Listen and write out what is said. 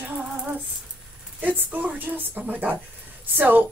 It's gorgeous. Oh my God. So